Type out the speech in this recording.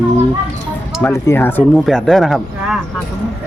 บ้านเลขที่ 50 หมู่ 8 เด้อนะครับ จ้า 50 หมู่